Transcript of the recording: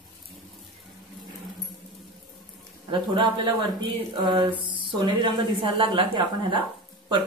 आता थोडा आपल्याला वरती सोनेरी रंग दिसायला लागला की आपण ह्याला.